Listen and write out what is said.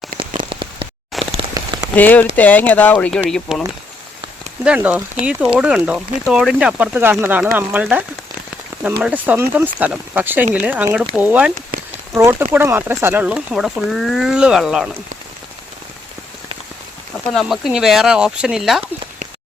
ഇതേ ഒരു തേങ്ങ ഇതാ ഒഴുകി ഒഴുകി പോണു. ഇതുണ്ടോ ഈ തോട് കണ്ടോ? ഈ തോടിന്റെ അപ്പുറത്ത് കാണുന്നതാണ് നമ്മളുടെ സ്വന്തം സ്ഥലം. പക്ഷേങ്കിൽ അങ്ങോട്ട് പോവാൻ റോട്ടിൽ കൂടെ മാത്രമേ സ്ഥലമുള്ളൂ. ഇവിടെ ഫുള്ള് വെള്ളമാണ്. അപ്പോൾ നമുക്ക് ഇനി വേറെ ഓപ്ഷൻ ഇല്ല.